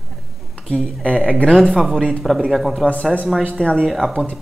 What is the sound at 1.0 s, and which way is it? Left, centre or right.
Speech, right.